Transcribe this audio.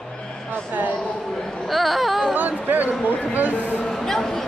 Okay. Milan's better than both of us. No, he